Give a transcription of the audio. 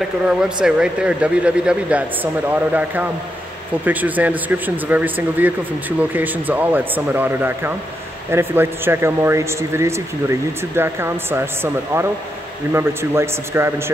Go to our website right there, www.summitauto.com. Full pictures and descriptions of every single vehicle from two locations, all at summitauto.com. And if you'd like to check out more HD videos, you can go to youtube.com/summitauto. Remember to like, subscribe, and share.